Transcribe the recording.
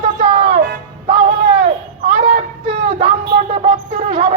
চাও তাহলে আরেকটি ধানমন্ডি 32 হবে।